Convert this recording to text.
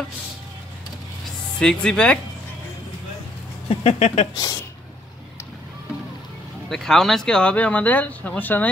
Sexy pack. খাও না আজকে হবে আমাদের, সমস্যা নাই।